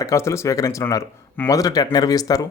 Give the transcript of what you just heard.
దరఖాస్తులు స్వీకరించనున్నారు. మొదట టెట్ నిర్వహిస్తారు.